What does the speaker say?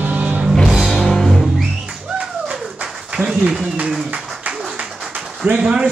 Thank you very much. Greg Harris.